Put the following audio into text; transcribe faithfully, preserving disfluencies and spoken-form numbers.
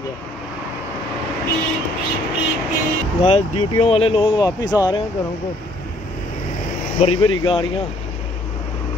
Guys ड्यूटियों वाले लोग वापस आ रहे हैं घरों को, भरी भरी गाड़ियाँ।